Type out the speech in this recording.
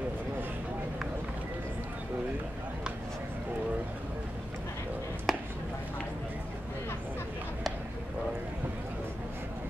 3, 4, 9, 5.